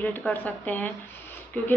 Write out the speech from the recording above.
कर सकते हैं, क्योंकि।